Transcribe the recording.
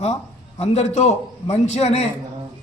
అందరితో మంచి అనే.